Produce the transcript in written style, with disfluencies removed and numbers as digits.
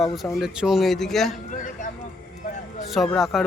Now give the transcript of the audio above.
বাবু সাউন্ডের চোঙ এইদিকে সব রাখা।